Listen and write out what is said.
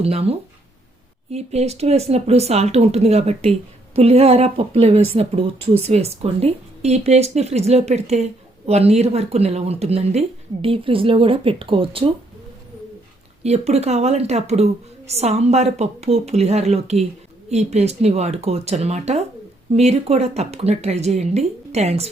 ఈ పేస్ట్ వేసినప్పుడు సాల్ట్ ఉంటుంది కాబట్టి పులిహోర పప్పులో వేసినప్పుడు చూసి వేసుకోండి. ఈ పేస్ట్ని ఫ్రిడ్జ్లో పెడితే 1 ఇయర్ వరకు నిలవ ఉంటుందండి. డీప్ ఫ్రిడ్జ్లో కూడా పెట్టుకోవచ్చు. ఎప్పుడు కావాలంటే అప్పుడు సాంబార్, పప్పు, పులిహోరలోకి ఈ పేస్ట్ని వాడుకోవచ్చు అనమాట. మీరు కూడా తప్పకుండా ట్రై చేయండి. Thanks.